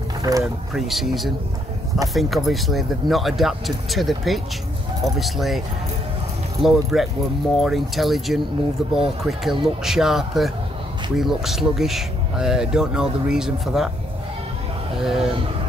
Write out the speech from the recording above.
Pre-season. I think obviously they've not adapted to the pitch. Obviously, Lower Breck were more intelligent, moved the ball quicker, looked sharper. We look sluggish. I don't know the reason for that.